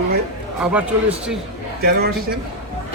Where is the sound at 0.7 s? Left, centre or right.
Centre.